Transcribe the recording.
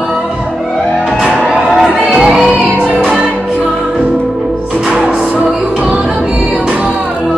In the age of icons, so you wanna be immortal.